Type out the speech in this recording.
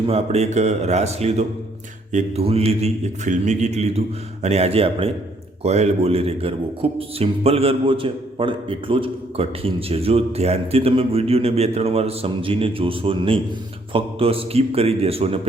આપણે એક રાસ લીધો, એક ધૂન લીધી, એક ફિલ્મી ગીત લીધું અને આજે આપણે કોયલ બોલે રે ગરબો. ખૂબ સિમ્પલ ગરબો છે, પણ એટલો જ કઠિન છે. જો ધ્યાનથી તમે વિડીયોને બે ત્રણ વાર સમજીને જોશો નહીં, ફક્ત સ્કીપ કરી દેશો અને